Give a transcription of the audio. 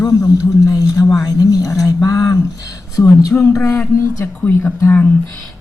ร่วมลงทุนในทวายนี่มีอะไรบ้าง ส่วนช่วงแรกนี่จะคุยกับทาง